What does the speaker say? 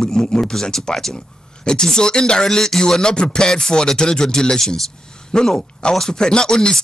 mo represent party no. Eti So indirectly, you were not prepared for the 2020 elections. No, I was prepared. Na oni.